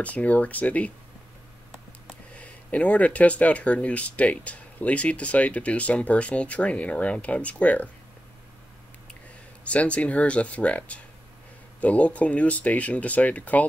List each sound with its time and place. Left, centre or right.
0.0 s speech: centre
2.3 s speech: centre
9.7 s speech: centre